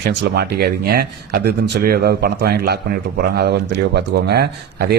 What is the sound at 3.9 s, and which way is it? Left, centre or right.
Speech, right.